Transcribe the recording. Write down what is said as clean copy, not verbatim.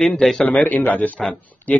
In Jaisalmer in Rajasthan. ये।